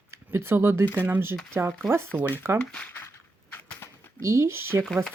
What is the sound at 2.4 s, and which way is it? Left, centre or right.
Speech, right.